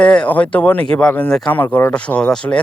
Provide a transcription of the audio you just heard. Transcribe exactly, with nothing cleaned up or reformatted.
হয়তো অনেকে ভাবেন যে খামার করাটা সহজ, আসলে।